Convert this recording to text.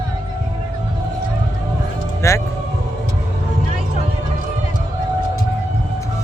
দেখ।